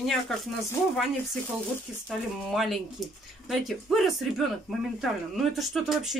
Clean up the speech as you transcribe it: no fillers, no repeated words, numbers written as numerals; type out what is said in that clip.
Меня, как назло, Ване все колготки стали маленькие. Знаете, вырос ребенок моментально. Но это что-то вообще.